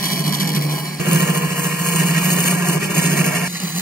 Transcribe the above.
(no speech)